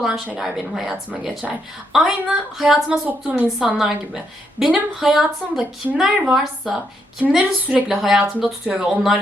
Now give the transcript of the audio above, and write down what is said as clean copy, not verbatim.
Olan şeyler benim hayatıma geçer. Aynı hayatıma soktuğum insanlar gibi. Benim hayatımda kimler varsa, kimleri sürekli hayatımda tutuyor ve onlarla